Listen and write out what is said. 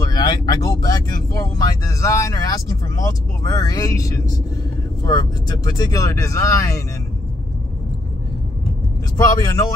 I go back and forth with my designer asking for multiple variations for a particular design, and it's probably annoying.